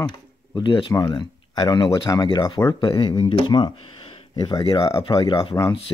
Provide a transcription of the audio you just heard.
We'll do that tomorrow then. I don't know what time I get off work, but hey, we can do it tomorrow. If I get off, I'll probably get off around